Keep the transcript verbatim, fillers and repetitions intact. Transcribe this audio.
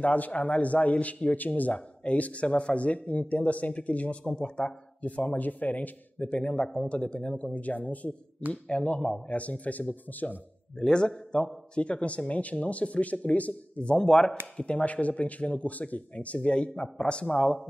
Dados, analisar eles e otimizar. É isso que você vai fazer e entenda sempre que eles vão se comportar de forma diferente, dependendo da conta, dependendo do conjunto de anúncio, e é normal. É assim que o Facebook funciona. Beleza? Então, fica com isso em mente, não se frustre com isso e vamos embora, que tem mais coisa pra gente ver no curso aqui. A gente se vê aí na próxima aula.